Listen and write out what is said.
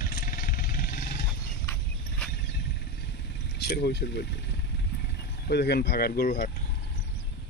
কিসের ভবিষ্যৎ বলতে? ওই দেখেন ভাগার গরুর হাট।